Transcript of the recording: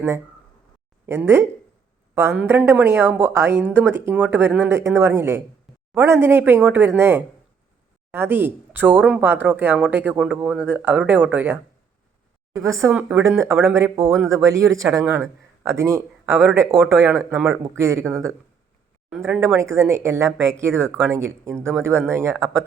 എന്ത്? 12 മണിയാവുമ്പോൾ ആ ഇന്ദുമതി ഇങ്ങോട്ട് വരുന്നുണ്ട് എന്ന് പറഞ്ഞില്ലേ? അവളെന്തിനാ ഇപ്പം ഇങ്ങോട്ട് വരുന്നേ? ആദി, ചോറും പാത്രമൊക്കെ അങ്ങോട്ടേക്ക് കൊണ്ടുപോകുന്നത് അവരുടെ ഓട്ടോയിലാണ്. ദിവസവും ഇവിടുന്ന് അവിടം വരെ പോകുന്നത് വലിയൊരു ചടങ്ങാണ്. അതിന് അവരുടെ ഓട്ടോയാണ് നമ്മൾ ബുക്ക് ചെയ്തിരിക്കുന്നത്. 12 മണിക്ക് തന്നെ എല്ലാം പാക്ക് ചെയ്ത് വെക്കുകയാണെങ്കിൽ ഇന്ദുമതി വന്നു കഴിഞ്ഞാൽ അപ്പം.